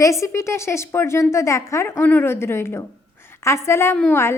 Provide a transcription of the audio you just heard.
রেসিপিটা শেষ পর্যন্ত দেখার অনুরোধ রইল। আসসালামু।